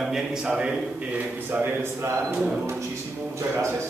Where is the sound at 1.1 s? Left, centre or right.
Right.